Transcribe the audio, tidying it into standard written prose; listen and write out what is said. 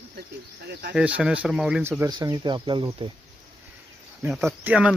हे शनेश्वर माऊलींचं दर्शन इथे आपल्याला होते. आणि आता त्यानंतर.